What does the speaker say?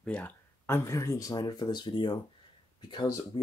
But yeah, I'm very excited for this video because we